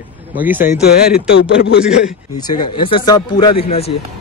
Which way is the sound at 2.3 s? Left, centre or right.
Centre.